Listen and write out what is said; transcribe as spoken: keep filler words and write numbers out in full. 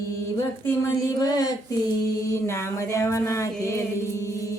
भक्ती मंदी भक्ती नामदेवाना केली.